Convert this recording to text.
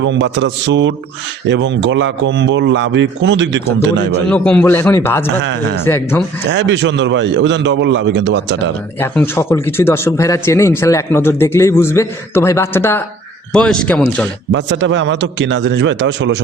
এবং বাচ্চাটা স্যুট এবং গলা কম্বল লাভি কোনো দিক দিয়ে কমতে নাই ভাই। জন্য কম্বল এখনই ভাঁজ ভাঁজ হয়ে গেছে একদম। হ্যাঁ, সুন্দর ভাই, ওই জন্য ডবল লাভি কিন্তু বাচ্চাটার। এখন সকল কিছুই দর্শক ভাইরা চেনে ইনশাল্লাহ, এক নজর দেখলেই বুঝবে। তো ভাই বাচ্চাটা বয়স কেমন চলে? বাচ্চাটা ভাই আমরা তো কেনা জিনিস ভাই, তাও 16।